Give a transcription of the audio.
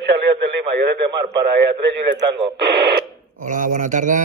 Charlie de Lima, Lloret de Mar para EA3 Juliet Tango. Hola, bona tarda.